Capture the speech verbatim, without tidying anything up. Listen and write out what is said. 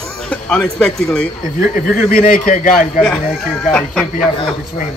Unexpectedly. If you're if you're gonna be an A K guy, you gotta be an A K guy. You can't be halfway in between.